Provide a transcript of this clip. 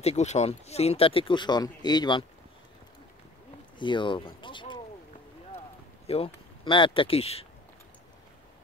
Szintetikuson, szintetikuson, így van. Jó van kicsit. Jó, mehettek is.